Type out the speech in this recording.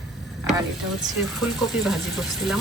আর এটা হচ্ছে ফুলকপি ভাজি করছিলাম।